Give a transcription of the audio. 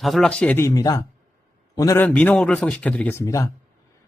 다솔낚시 에디입니다. 오늘은 minnow를 소개시켜 드리겠습니다.